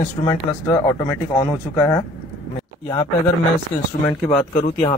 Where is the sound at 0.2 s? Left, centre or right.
Centre.